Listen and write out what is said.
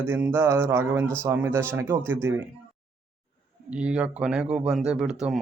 ರಾಘವೇಂದ್ರ ಸ್ವಾಮಿ ದರ್ಶನಕ್ಕೆ ಹೋಗ್ತಿದ್ದೀವಿ. ಈಗ ಕೊನೆಗೂ ಬಂದೇ ಬಿಡ್ತು.